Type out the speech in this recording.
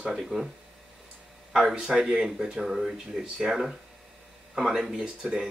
Adigun. I reside here in Baton Rouge, Louisiana. I'm an MBA student.